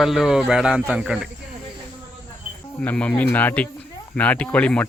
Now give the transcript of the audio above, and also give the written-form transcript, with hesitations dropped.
ಅಲ್ಲೂ ಬೇಡ ಅಂತ ಅನ್ಕೊಂಡು. ನಮ್ಮ ಮಮ್ಮಿ ನಾಟಿ ನಾಟಿ ಕೋಳಿ ಮೊಟ್ಟೆ.